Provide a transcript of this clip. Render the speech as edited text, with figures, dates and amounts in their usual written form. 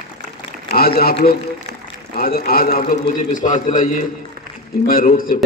आज आप लोग मुझे विश्वास दिलाइए कि मैं रोड से।